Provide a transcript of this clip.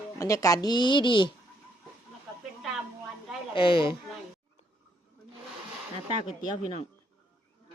บรรยากาศดีดี มันก็เป็นตามวนได้แหละ เออ หน้าตาก๋วยเตี๋ยวพี่น้อง